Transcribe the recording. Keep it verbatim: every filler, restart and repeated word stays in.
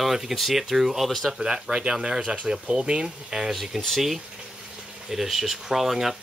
I don't know if you can see it through all this stuff, but that right down there is actually a pole bean. And as you can see, it is just crawling up.